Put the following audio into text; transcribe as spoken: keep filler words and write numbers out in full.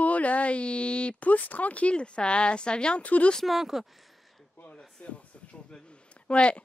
Là, il pousse tranquille, ça, ça vient tout doucement, quoi. Comme quoi, la serre, ça change la vie. Ouais.